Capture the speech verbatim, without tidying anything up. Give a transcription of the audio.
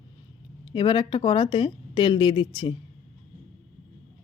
এবার একটা কড়াতে তেল দিয়ে দিচ্ছি।